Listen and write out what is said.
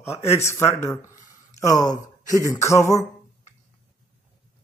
An X factor of he can cover.